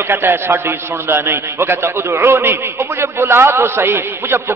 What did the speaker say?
कहता है साडी सुनदा नहीं, वो कहता है उदऊनी, वो मुझे बुला तो सही, मुझे।